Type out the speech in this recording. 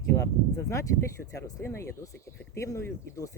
Хотіла б зазначити, що ця рослина є досить ефективною і досить.